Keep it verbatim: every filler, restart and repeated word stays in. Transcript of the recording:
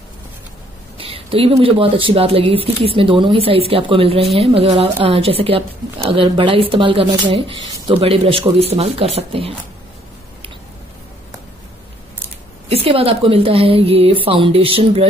तो ये भी मुझे बहुत अच्छी बात लगी इसकी कि इसमें दोनों ही साइज के आपको मिल रहे हैं, मगर जैसे कि आप अगर बड़ा इस्तेमाल करना चाहें तो बड़े ब्रश को भी इस्तेमाल कर सकते हैं। इसके बाद आपको मिलता है ये फाउंडेशन ब्रश।